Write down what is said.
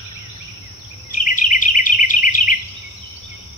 (no speech)